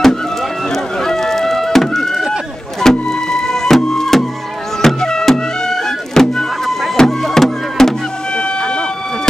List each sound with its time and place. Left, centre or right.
0.0 s music: centre
8.4 s vehicle: centre